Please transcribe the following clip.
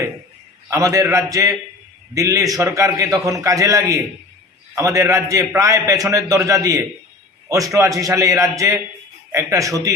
আমাদের রাজ্যে দিল্লির সরকারকে তখন কাজে লাগিয়ে আমাদের রাজ্যে প্রায় পেছনের দরজা দিয়ে 88 সালে এ রাজ্যে একটা সতী।